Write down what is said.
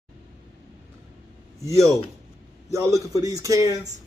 Yo, y'all looking for these cans?